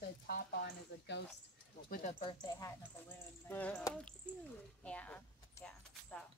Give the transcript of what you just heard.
The top on is a ghost with a birthday hat and a balloon next to him. Oh, cute. Yeah. So.